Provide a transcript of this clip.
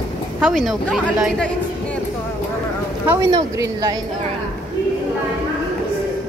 How we know green line? No, Almeida, it's near to our house. How we know green line or?